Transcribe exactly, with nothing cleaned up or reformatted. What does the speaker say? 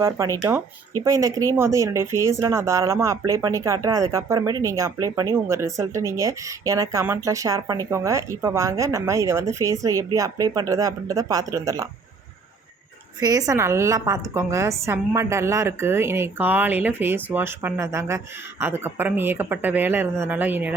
பண்ணிட்டோம். இப்போ இந்த க்ரீமை வந்து என்னுடைய ஃபேஸில் நான் தாராளமாக அப்ளை பண்ணி காட்டுறேன். அதுக்கப்புறமேட்டு நீங்கள் அப்ளை பண்ணி உங்கள் ரிசல்ட்டை நீங்கள் எனக்கு கமெண்ட்டில் ஷேர் பண்ணிக்கோங்க. இப்போ வாங்க, நம்ம இதை வந்து ஃபேஸில் எப்படி அப்ளை பண்ணுறது அப்படின்றத பார்த்துட்டு வந்துடலாம். ஃபேஸை நல்லா பார்த்துக்கோங்க, செம்ம டல்லாக இருக்குது. இன்னைக்கு காலையில் ஃபேஸ் வாஷ் பண்ணதாங்க. அதுக்கப்புறம் ஏகப்பட்ட வேலை இருந்ததுனால என்னால்.